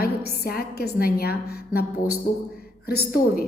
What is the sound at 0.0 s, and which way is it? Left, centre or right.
A woman's voice, left.